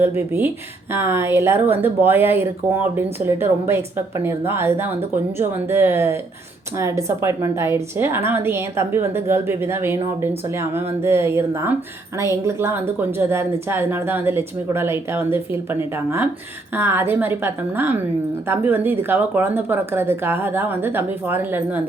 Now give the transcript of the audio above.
Baby. எல்லோரும் வந்து பாயாக இருக்கும் அப்படின்னு சொல்லிட்டு ரொம்ப எக்ஸ்பெக்ட் பண்ணியிருந்தோம். அதுதான் வந்து கொஞ்சம் வந்து டிசப்பாயின்ட்மெண்ட் ஆகிடுச்சு. ஆனால் வந்து என் தம்பி வந்து கேர்ள் பேபி தான் வேணும் அப்படின்னு சொல்லி அவன் வந்து இருந்தான். ஆனால் எங்களுக்கெலாம் வந்து கொஞ்சம் இதாக இருந்துச்சு. அதனால தான் வந்து லட்சுமி கூட லைட்டாக வந்து ஃபீல் பண்ணிட்டாங்க. அதே மாதிரி பார்த்தோம்னா தம்பி வந்து இதுக்காக குழந்த பிறக்கிறதுக்காக தான் வந்து தம்பி ஃபாரின்லேருந்து வந்து.